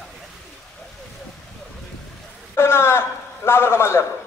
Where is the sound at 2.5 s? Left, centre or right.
Left.